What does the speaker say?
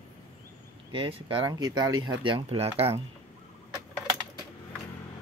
Oke, sekarang kita lihat yang belakang.